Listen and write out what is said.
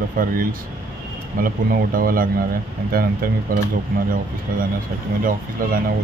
थोडंफार रील्स. मला पुन्हा उठावं लागणार आहे आणि त्यानंतर मी परत झोपणार आहे ऑफिसला जाण्यासाठी. म्हणजे ऑफिसला जाण्या.